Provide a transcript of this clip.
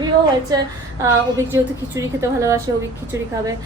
হয়েছে। অভিক যেহেতু খিচুড়ি খেতে ভালোবাসে, অভিক খিচুড়ি খাবে।